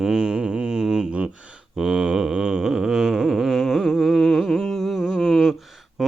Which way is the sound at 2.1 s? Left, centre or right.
Centre.